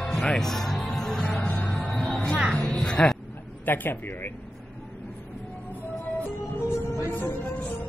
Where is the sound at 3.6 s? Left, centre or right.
Left.